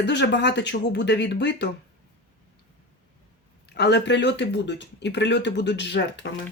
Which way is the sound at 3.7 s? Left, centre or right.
Left.